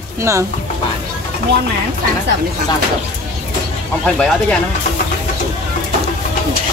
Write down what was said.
ណា បាទ មាន់ម៉ាន30 នេះ 30 28អត់ទេយ៉ាហ្នឹង។